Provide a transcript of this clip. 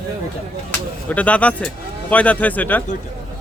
ওটা দাঁত আছে? কয় দাঁত হয়েছে এটা?